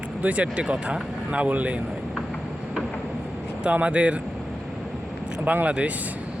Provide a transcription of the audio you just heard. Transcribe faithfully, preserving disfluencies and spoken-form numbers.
দুই চারটে কথা না বললেই নয়। তো আমাদের বাংলাদেশ।